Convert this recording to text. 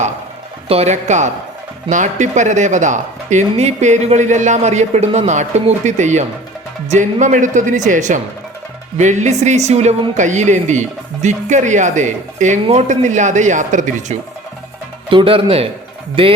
തൊരക്കാർ, നാട്ടിപ്പരദേവത എന്നീ പേരുകളിലെല്ലാം അറിയപ്പെടുന്ന നാട്ടുമൂർത്തി തെയ്യം ജന്മമെടുത്തതിന് ശേഷം വെള്ളിശ്രീശൂലവും കയ്യിലേന്തി ദിക്കറിയാതെ എങ്ങോട്ടെന്നില്ലാതെ യാത്ര തിരിച്ചു. തുടർന്ന്.